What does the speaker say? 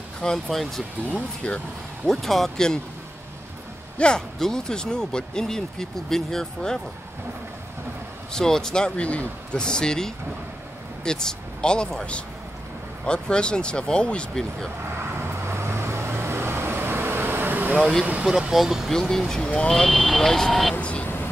Confines of Duluth here. We're talking, yeah, Duluth is new, but Indian people have been here forever. So it's not really the city, it's all of ours. Our presence have always been here. You know, you can put up all the buildings you want, be nice and fancy.